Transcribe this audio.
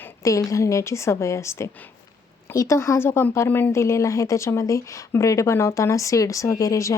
तेल घालण्याची सवय असते. इथं हा जो कंपार्टमेंट दिलेला आहे त्याच्यामध्ये ब्रेड बनवताना सीड्स वगैरे जे.